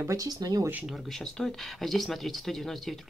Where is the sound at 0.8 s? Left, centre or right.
Centre.